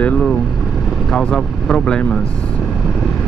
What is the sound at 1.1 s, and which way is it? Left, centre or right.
Speech, centre.